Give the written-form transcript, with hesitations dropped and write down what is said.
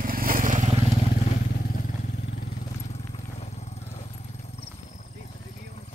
(no speech)